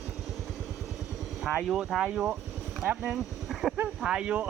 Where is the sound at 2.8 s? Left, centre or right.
Right.